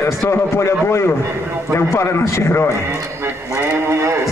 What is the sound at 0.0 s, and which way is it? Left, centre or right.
A man's voice, left.